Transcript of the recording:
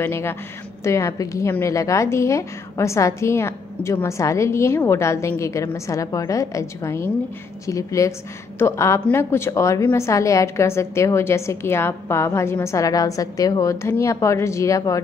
बनेगा। तो यहाँ पे घी हमने लगा दी है और साथ ही जो मसाले लिए हैं वो डाल देंगे, गरम मसाला पाउडर, अजवाइन, चिली फ्लेक्स। तो आप ना कुछ और भी मसाले ऐड कर सकते हो, जैसे कि आप पाव भाजी मसाला डाल सकते हो, धनिया पाउडर, जीरा पाउडर।